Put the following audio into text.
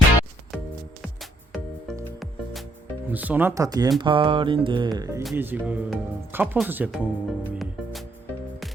소나타 DM8인데 이게 지금 카포스 제품이.